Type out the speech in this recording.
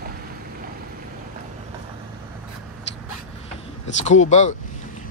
It's a cool boat.